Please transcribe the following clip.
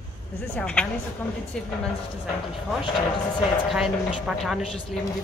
Das ist ja auch gar nicht so kompliziert, wie man sich das eigentlich vorstellt. Das ist ja jetzt kein spartanisches Leben wie